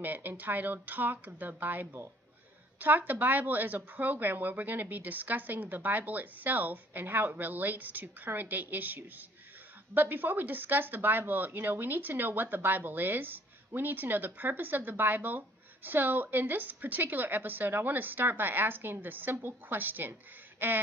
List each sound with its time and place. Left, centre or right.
0.0 s a woman's voice: right